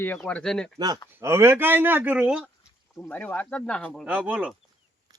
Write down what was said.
એકવાર છે ને. ના, હવે કાંઈ ના કરું હો. તું મારી વાત જ ના સાંભળ. હા, બોલો.